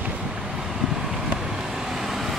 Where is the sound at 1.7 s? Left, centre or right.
Centre.